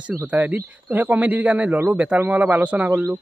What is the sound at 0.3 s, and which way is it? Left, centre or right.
Speech, right.